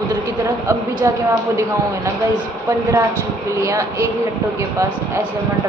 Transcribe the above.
उधर की तरफ। अब भी जाके मैं आपको दिखाऊंगी ना गाइस, 15 छिपकलियाँ एक लट्टू के पास ऐसे मंडरा।